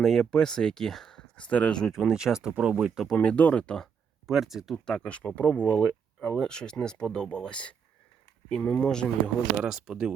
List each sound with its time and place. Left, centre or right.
0.0 s speech: centre
1.5 s speech: centre
1.9 s speech: centre
3.1 s speech: centre
4.3 s speech: centre
4.9 s speech: centre
9.6 s speech: centre